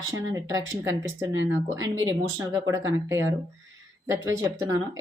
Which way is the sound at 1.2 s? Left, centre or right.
Right.